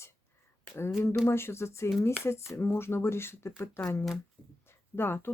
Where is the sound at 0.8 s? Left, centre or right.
Left.